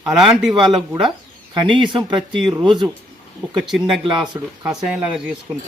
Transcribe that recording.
అలాంటి వాళ్ళకు కూడా కనీసం ప్రతిరోజు ఒక చిన్న గ్లాసుడు కషాయంలాగా చేసుకుని.